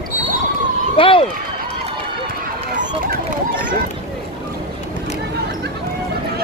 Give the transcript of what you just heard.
Wow!